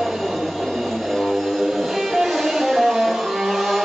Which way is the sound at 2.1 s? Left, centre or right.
Centre.